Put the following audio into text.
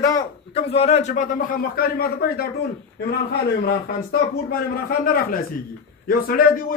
دا کوم ځوانان چې ماته مخامخ ښکاري، ماته به دا ټول عمران خان او عمران خان، ستا په ووټ باندې عمران خان نه راخلاصېږي. یو سړی دی.